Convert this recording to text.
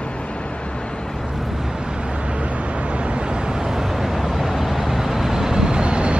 (no speech)